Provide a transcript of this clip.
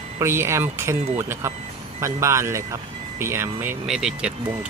Preamp Kenwood นะครับ บ้านๆเลยครับ Preamp ไม่ได้7วง